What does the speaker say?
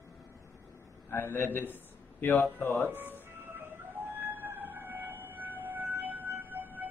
I let these pure thoughts.